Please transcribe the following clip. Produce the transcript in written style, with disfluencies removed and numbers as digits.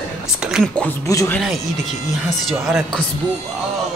इसका लेकिन खुशबू जो है ना, ये देखिए यहाँ से जो आ रहा है खुशबू।